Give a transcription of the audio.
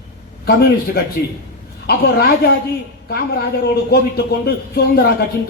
Communist கட்சி. அப்போ ராஜாஜி காமராஜரோடு கோபித்துக் கொண்டு சுதந்திரா கட்சின்னு.